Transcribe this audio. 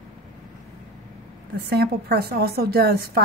The SamplePress also does